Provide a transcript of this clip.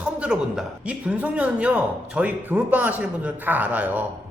처음 들어본다. 이 분석료는요, 저희 금은방 하시는 분들은 다 알아요.